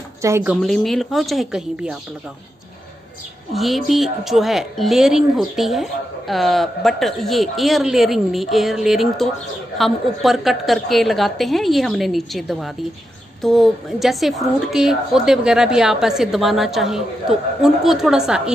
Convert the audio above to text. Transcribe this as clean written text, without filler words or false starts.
चाहे गमले में लगाओ चाहे कहीं भी आप लगाओ। ये भी जो है लेयरिंग होती है, बट ये एयर लेयरिंग नहीं, एयर लेयरिंग तो हम ऊपर कट करके लगाते हैं, ये हमने नीचे दबा दी। तो जैसे फ्रूट के पौधे वगैरह भी आप ऐसे दबाना चाहें तो उनको थोड़ा सा।